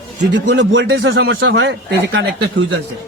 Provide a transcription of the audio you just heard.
যদি কোনো ভোল্টেজের সমস্যা হয়, এই যে কানেক্টর ফিউজ আছে।